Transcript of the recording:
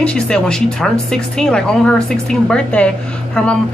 She said when she turned 16, like on her 16th birthday, her mama